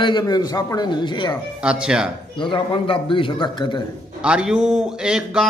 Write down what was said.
जमीन सै, अपनी नहीं सै यार। अच्छा। यो तो अपन दाबी सै धक्के ते। और यू एक गांव।